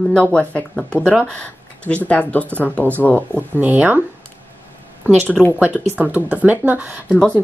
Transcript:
Много ефектна пудра. Както виждате, аз доста съм ползвала от нея. Нещо друго, което искам тук да вметна, Embossing.